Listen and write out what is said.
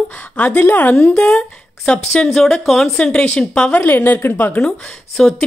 அதில் அந்த சப்ஸ்டன்ஸோட கான்சன்ட்ரேஷன் பவரில் என்ன இருக்குன்னு பார்க்கணும். ஸோ.